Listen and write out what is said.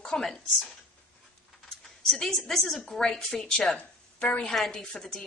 Comments. So this is a great feature, very handy for the